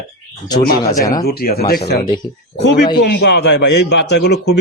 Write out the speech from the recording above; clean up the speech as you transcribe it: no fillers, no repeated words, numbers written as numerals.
ঝুটি আছে না? ঝুটি আছে, দেখছেন? দেখি। খুবই কম পাওয়া যায় ভাই এই বাচ্চাগুলো, খুবই।